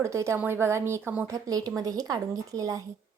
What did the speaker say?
पडतोय, त्यामुळे बघा मी एका मोठ्या प्लेटमध्ये हे काढून घेतलेलं आहे.